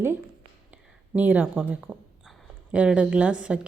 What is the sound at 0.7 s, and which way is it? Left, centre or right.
Speech, centre.